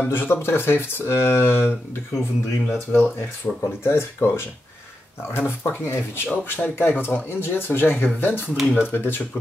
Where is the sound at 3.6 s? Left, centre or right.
Left.